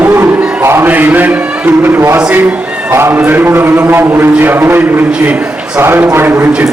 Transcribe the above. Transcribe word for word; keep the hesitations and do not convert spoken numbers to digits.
ఊరు ఆమె ఈమె తిరుపతి వాసి. ఆమె తరిగొండ వెంగమాంబ గురించి, అన్నమయ్య గురించి, సారంగపాణి గురించి.